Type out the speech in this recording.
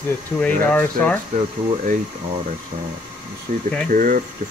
The 2.8 RSR? That's the 2.8 RSR. You see the curve, the